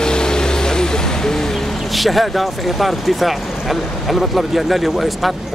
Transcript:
يعني الشهادة في إطار الدفاع على المطلب ديالنا اللي هو إسقاط.